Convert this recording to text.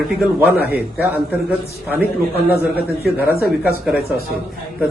Article 1 आहे, त्या अंतर्गत स्थानिक लोकांना जर का त्यांच्या घराचा विकास करायचा असेल तर.